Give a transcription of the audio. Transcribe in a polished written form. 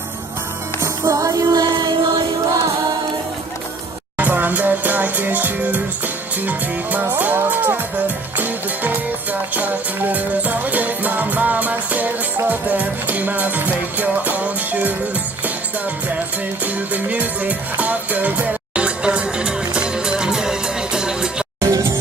Find that Nike shoes to keep myself tethered to the days I tried to lose. My mama said I saw them, you must make your own shoes. Stop dancing to the music of the.